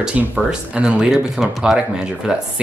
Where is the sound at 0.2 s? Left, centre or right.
Centre.